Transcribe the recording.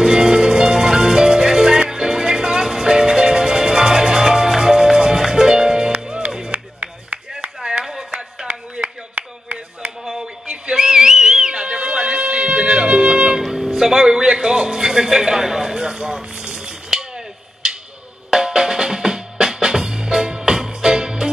Yes, I am. Wake up. Yes, I hope that song wake you up some way, somehow. If you're sleeping, not everyone is sleeping, you know. Somebody wake up. Yes.